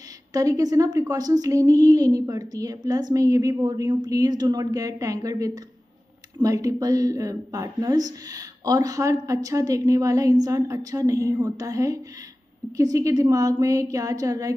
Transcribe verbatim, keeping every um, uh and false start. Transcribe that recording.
तरीके से ना प्रिकॉशंस लेनी ही लेनी पड़ती है। प्लस मैं ये भी बोल रही हूँ, please do not get tangled with multiple partners. और हर अच्छा देखने वाला इंसान अच्छा नहीं होता है। किसी के दिमाग में क्या चल रहा है।